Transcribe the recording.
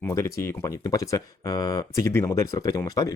Моделі цієї компанії. Тим паче, це єдина модель в 43-му масштабі.